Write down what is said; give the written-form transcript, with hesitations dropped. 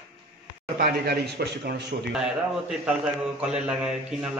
पालिकाले स्पष्टीकरण सोध्यो। आएर अब त्यो तल्साको कसले लगायो, किन।